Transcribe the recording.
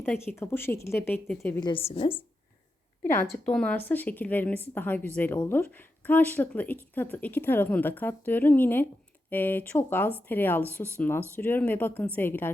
Dakika bu şekilde bekletebilirsiniz. Birazcık donarsa şekil vermesi daha güzel olur. Karşılıklı iki tarafını da katlıyorum. Yine çok az tereyağlı sosundan sürüyorum ve bakın sevgili